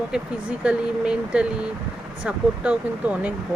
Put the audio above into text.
তোমাকে physically, mentally সাপোর্টটাও কিন্তু অনেক।